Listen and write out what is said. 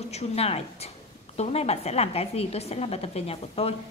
Tonight? Tối nay bạn sẽ làm cái gì? Tôi sẽ làm bài tập về nhà của tôi.